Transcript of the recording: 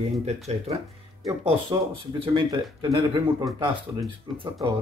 Eccetera. Io posso semplicemente tenere premuto il tasto degli spruzzatore.